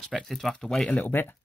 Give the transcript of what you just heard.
Expected to have to wait a little bit.